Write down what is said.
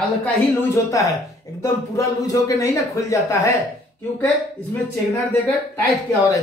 हल्का ही लूज होता है, एकदम पूरा लूज होके नहीं ना खुल जाता है, क्योंकि इसमें चेगनर देकर टाइट किया हो रहा है।